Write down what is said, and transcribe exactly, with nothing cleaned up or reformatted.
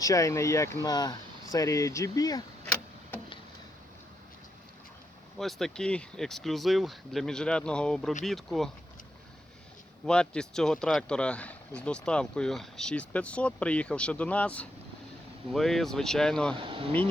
Звичайний, як на серії G B. Ось такий ексклюзив для міжрядного обробітку. Вартість цього трактора з доставкою шість тисяч п'ятсот. Приїхавши до нас, ви, звичайно, мінімум.